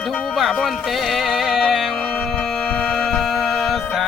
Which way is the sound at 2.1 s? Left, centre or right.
Centre.